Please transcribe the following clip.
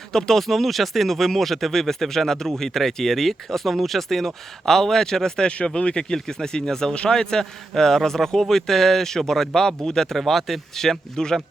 Тобто основну частину ви можете вивести вже на другий, третій рік, основну частину, але через те, що велика кількість насіння залишається, розраховуйте, що боротьба буде тривати ще дуже.